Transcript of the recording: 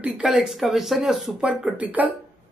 Critical excavation या super critical.